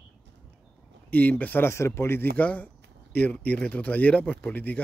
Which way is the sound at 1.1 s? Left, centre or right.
Left.